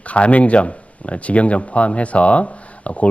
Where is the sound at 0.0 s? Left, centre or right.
Left.